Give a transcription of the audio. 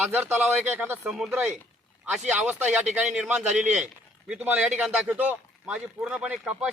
पाझर तलाव आहे का एखादा समुद्र आहे, अशी अवस्था या ठिकाणी निर्माण झालेली आहे. मी तुम्हाला या ठिकाणी दाखवतो, माझी पूर्णपणे कपाशी.